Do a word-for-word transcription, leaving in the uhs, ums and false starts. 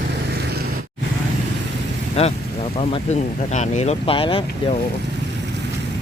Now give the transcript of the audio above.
อ่ะเราก็มาถึงสถานีรถไฟแล้ว เดี๋ยว